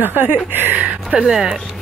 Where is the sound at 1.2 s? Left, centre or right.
Centre.